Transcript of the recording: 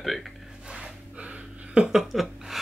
Epic.